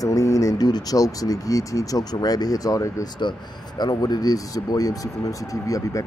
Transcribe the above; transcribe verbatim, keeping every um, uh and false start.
Gasoline and do the chokes and the guillotine chokes and rabbit hits, all that good stuff. I know what it is. It's your boy M C from M C T V. I'll be back.